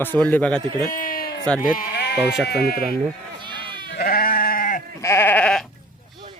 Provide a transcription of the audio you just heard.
सोडले बघा, तिकडे चाललेत, पाहू शकता मित्रांनो.